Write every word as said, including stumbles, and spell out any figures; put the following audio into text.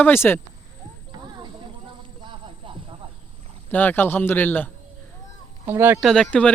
পাইছেন? যাক আলহামদুলিল্লাহ। আমরা একটা দেখতে পারি।